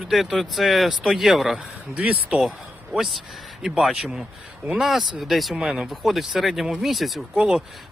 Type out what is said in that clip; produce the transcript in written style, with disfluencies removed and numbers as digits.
Людей, то це 100 євро, 200. Ось і бачимо. У нас десь у мене виходить в середньому в місяць около.